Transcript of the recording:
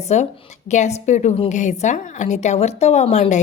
Gas पेटवून घ्यायचा आणि त्यावर तवा मांडायचा.